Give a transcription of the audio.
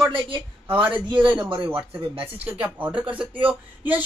लेके हमारे दिए गए नंबर पे व्हाट्सएप पे मैसेज करके आप ऑर्डर कर सकते हो या।